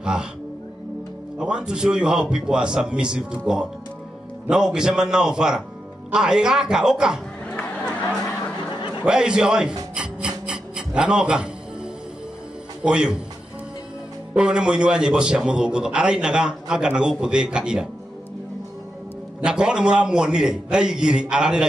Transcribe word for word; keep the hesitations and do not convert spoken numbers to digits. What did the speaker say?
Ah. I want to show you how people are submissive to God. No ũngĩcemania nao bara. Ah, ĩgaka, ũka. Where is your wife? Ndanoka. Ũyũ. Ũyũ nĩ mũini wa nyĩmbo cia mũthũngũtho. Arainaga anga na gũkũ Thĩka ira. Na korwo nĩ mũramuonire thaa igĩrĩ ararĩra.